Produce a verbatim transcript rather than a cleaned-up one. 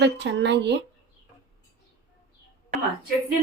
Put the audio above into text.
ಚೆನ್ನಾಗಿ. Chutney.